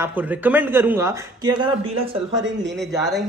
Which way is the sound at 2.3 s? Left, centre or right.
Right.